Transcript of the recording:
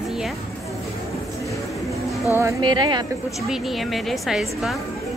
है। और मेरा यहाँ पे कुछ भी नहीं है मेरे साइज़ का।